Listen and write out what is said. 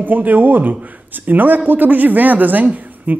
Conteúdo, e não é conteúdo de vendas, hein?